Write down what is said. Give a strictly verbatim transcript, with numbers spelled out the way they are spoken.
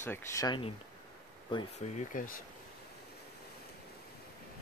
It's like shining, but for you guys.